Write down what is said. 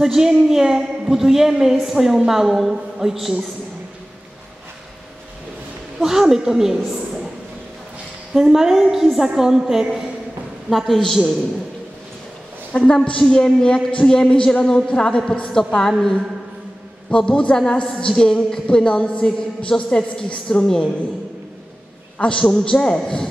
Codziennie budujemy swoją małą ojczyznę. Kochamy to miejsce, ten maleńki zakątek na tej ziemi. Tak nam przyjemnie, jak czujemy zieloną trawę pod stopami, pobudza nas dźwięk płynących brzosteckich strumieni, a szum drzew.